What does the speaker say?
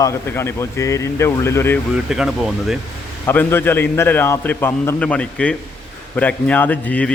ഭാഗത്തേക്കാണ് ഇപ്പോൾ ചേരിന്റെ ഉള്ളിലൊരു വീട്ടിലേക്കാണ് പോകുന്നത്. അപ്പോൾ എന്താ വെച്ചാൽ ഇന്നലെ രാത്രി 12 മണിക്ക് ഒരു അജ്ഞാത ജീവി.